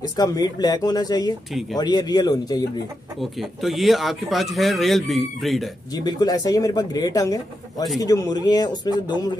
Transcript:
इसका meet black होना चाहिए। ठीक है। और ये रियल होनी चाहिए ब्रीड। ओके, तो ये आपके पास जो है रियल ब्रीड है। जी बिल्कुल ऐसा ही है। मेरे पास ग्रे टंग है और इसकी जो मुर्गी है उसमें से दो मुर्गी।